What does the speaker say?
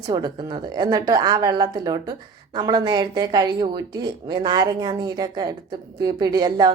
കൊടുക്കുന്നത്. എന്നിട്ട് ആ വെള്ളത്തിലോട്ട് നമ്മൾ നേരത്തെ കഴുകി ഊറ്റി നാരങ്ങാ നീരൊക്കെ എടുത്ത് പിടി എല്ലാം.